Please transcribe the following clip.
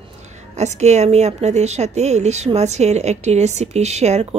আজকে আমি আপনাদের সাথে ইলিশ মাছের একটি রেসিপি শেয়ার।